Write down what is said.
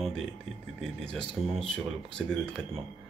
Des instruments sur le procédé de traitement.